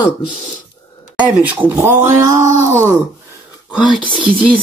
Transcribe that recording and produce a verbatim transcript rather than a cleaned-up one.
Eh mais je comprends rien. Quoi, qu'est-ce qu'ils disent?